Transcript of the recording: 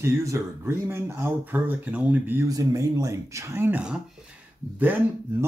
User agreement, our product can only be used in mainland China. Then